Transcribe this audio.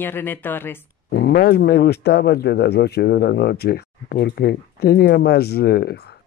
René Torres? Más me gustaba el de las 8 de la noche, porque tenía más.